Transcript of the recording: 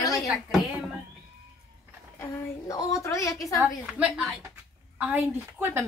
Esta crema. Ay, no, otro día quizás. Ay, discúlpeme.